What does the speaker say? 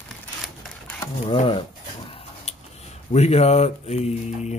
All right. We got a